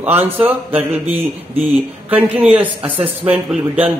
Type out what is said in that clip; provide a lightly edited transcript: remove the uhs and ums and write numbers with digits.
Answer, that will be the continuous assessment will be done.